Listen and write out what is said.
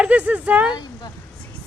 Neredesin sen?